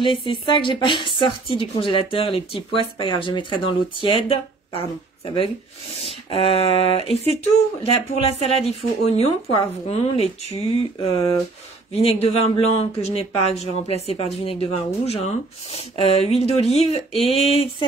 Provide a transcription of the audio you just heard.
C'est ça que j'ai pas sorti du congélateur, les petits pois, c'est pas grave, je mettrai dans l'eau tiède. Pardon, ça bug. Et c'est tout. Là, pour la salade, il faut oignons, poivrons, laitue, vinaigre de vin blanc que je n'ai pas, que je vais remplacer par du vinaigre de vin rouge, hein, huile d'olive et